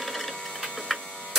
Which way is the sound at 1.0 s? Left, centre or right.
Left.